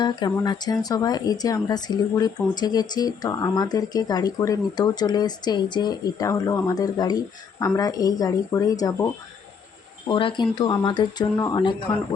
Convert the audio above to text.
কেমন আছেন সবাই? এই যে আমরা শিলিগুড়ি পৌঁছে গেছি, তো আমাদেরকে গাড়ি করে নিতেও চলে এসছে। এই যে এটা হলো আমাদের গাড়ি, আমরা এই গাড়ি করেই যাব। ওরা কিন্তু আমাদের জন্য অনেকক্ষণ।